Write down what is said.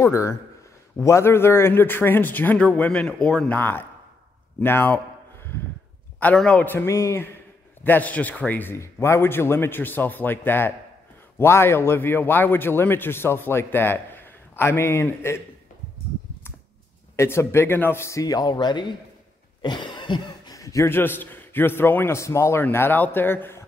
Whether they're into transgender women or not. Now, I don't know. To me, that's just crazy. Why would you limit yourself like that? Why, Olivia? Why would you limit yourself like that? I mean, it's a big enough sea already. You're throwing a smaller net out there.